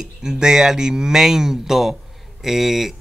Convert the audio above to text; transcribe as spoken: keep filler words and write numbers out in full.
De alimento. Eh,